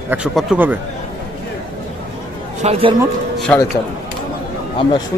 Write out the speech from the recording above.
100 কতটুকু হবে? 4.5 মণ। 4.5। আমরা।